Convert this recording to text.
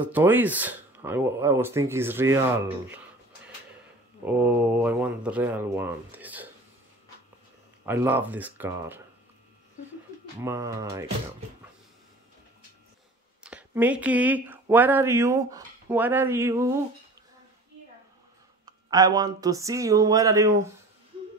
The toys? I was thinking it's real. Oh, I want the real one. I love this car. My God. Mickey, where are you? Where are you? I want to see you. Where are you?